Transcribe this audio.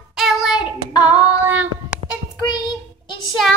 And let it all out and scream and shout.